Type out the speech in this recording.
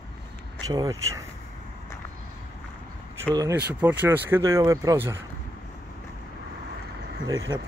Čoveče. Čudo nisu počeli da skidaju ove prozore. Da ih ne